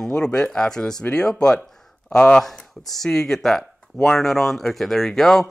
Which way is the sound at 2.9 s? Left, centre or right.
Centre.